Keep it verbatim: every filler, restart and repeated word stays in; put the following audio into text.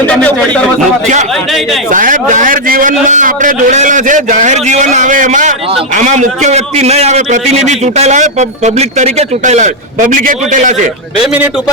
મુખ્ય સાહેબ, જાહેર જીવનમાં આપણે જોડાયેલા છે. જાહેર જીવન આવે એમાં આમાં મુખ્ય વ્યક્તિ નહીં આવે, પ્રતિનિધિ ચૂંટાયેલા આવે, પબ્લિક તરીકે ચૂંટાયેલા આવે, પબ્લિકે ચૂંટેલા છે. બે મિનિટ ઉપર.